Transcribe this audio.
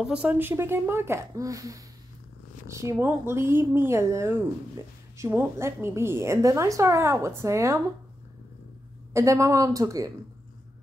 All of a sudden, she became my cat. She won't leave me alone. She won't let me be. And then I started out with Sam. And then my mom took him.